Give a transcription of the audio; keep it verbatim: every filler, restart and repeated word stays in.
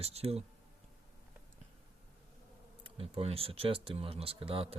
Стіл. Він повністю чистий, можна скидати.